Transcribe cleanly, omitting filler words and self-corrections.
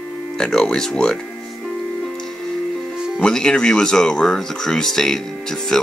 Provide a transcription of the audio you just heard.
And always would. When the interview was over, the crew stayed to film.